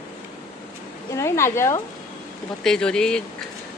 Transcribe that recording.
इन्होंने ना जाओ। बहुत तेज हो रही है ये।